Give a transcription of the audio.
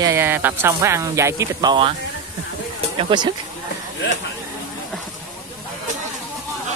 Tập xong phải ăn vài ký thịt bò cho có sức.